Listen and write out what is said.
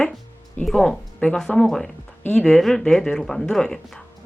이거 내가 써먹어야겠다. 이 뇌를 내 뇌로 만들어야겠다.